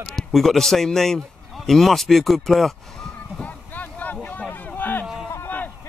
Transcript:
We got the same name. He must be a good player.